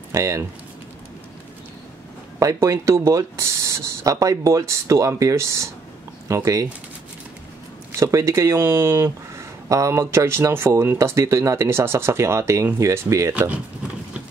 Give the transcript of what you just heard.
Ayan. 5.2 volts, 5 volts, 2 amperes. Okay. So, pwede kayong mag-charge ng phone, tapos dito natin isasaksak yung ating USB ito.